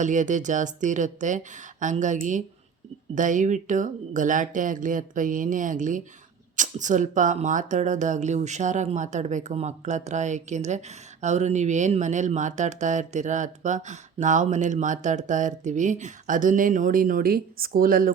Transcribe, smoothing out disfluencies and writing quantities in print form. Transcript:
ಕಲಿಯೋದೇ ಜಾಸ್ತಿ ಇರುತ್ತೆ. ಹಂಗಾಗಿ ದಯವಿಟ್ಟು ಗಲಾಟೆ ಆಗಲಿ ಅಥವಾ ಏನೇ ಆಗಲಿ, ಸ್ವಲ್ಪ ಮಾತಾಡೋದಾಗಲಿ ಹುಷಾರಾಗಿ ಮಾತಾಡಬೇಕು ಮಕ್ಳ ಹತ್ರ. ಏಕೆಂದರೆ ಅವರು ನೀವೇನು ಮನೇಲಿ ಮಾತಾಡ್ತಾ ಇರ್ತೀರ ಅಥವಾ ನಾವು ಮನೇಲಿ ಮಾತಾಡ್ತಾ ಇರ್ತೀವಿ, ಅದನ್ನೇ ನೋಡಿ ನೋಡಿ ಸ್ಕೂಲಲ್ಲೂ.